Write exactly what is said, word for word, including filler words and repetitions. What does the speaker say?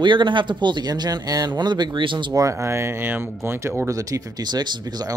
We are gonna have to pull the engine, and one of the big reasons why I am going to order the T fifty-six is because I